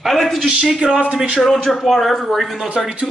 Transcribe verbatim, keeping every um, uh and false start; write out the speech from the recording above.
I like to just shake it off to make sure I don't drip water everywhere, even though it's already too